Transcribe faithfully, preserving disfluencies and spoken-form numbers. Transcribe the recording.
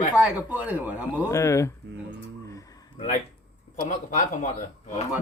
ไฟก็เปิ้ลเลยหมดทำมือ เออ อะไรพอมดกับฟ้าพอมดเหรอ ผม